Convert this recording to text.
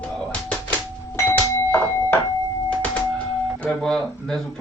Треба не зупиняти.